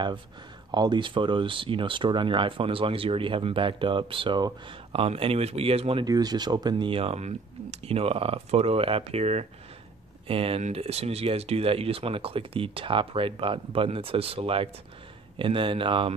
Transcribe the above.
Have all these photos, you know, stored on your iPhone as long as you already have them backed up. So anyways, what you guys want to do is just open the photo app here, and as soon as you guys do that, you just want to click the top right button that says select, and then